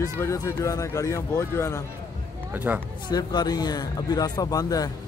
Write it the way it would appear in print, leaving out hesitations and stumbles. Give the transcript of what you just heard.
इस वजह से जो है ना गाड़ियाँ बहुत जो है ना अच्छा स्लिप कर रही हैं। अभी रास्ता बंद है।